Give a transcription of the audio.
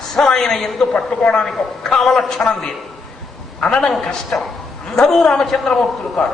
అస్సలు ఆయన ఎందు పట్టుకోవడానికి ఒక్క అవలక్షణం లేదు అనడం కష్టం. అందరూ రామచంద్రమూర్తులు కారు.